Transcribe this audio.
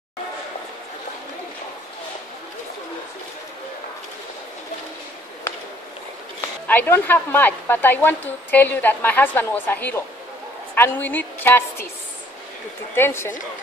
I don't have much, but I want to tell you that my husband was a hero and we need justice to detention.